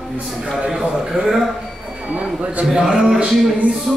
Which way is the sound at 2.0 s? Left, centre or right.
Right.